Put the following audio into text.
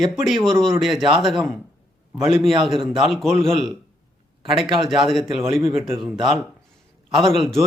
எப்படி ஒருவருடைய ஜாதகம் வலிமையாக இருந்தால், கோள்கள் கடைக்கால் ஜாதகத்தில் வலிமை பெற்றிருந்தால் அவர்கள்.